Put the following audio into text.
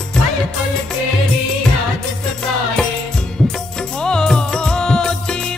पल पल तेरी याद सताए। हो। जी।